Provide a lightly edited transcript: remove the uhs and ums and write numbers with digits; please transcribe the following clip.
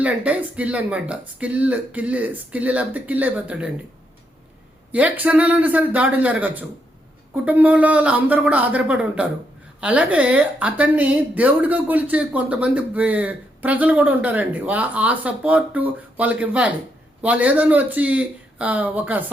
అంటే స్కిల్ అనమాట. Skill kill, skill లేకపోతే కిల్ అయిపోతాడండి. ఏ క్షణంలోనైనా సరే దాడులు జరగచ్చు. కుటుంబంలో అందరూ కూడా ఆధారపడి ఉంటారు. అలాగే అతన్ని దేవుడిగా కొలిచే కొంతమంది ప్రజలు కూడా ఉంటారండి. ఆ సపోర్టు వాళ్ళకి ఇవ్వాలి. వాళ్ళు ఏదైనా వచ్చి ఒక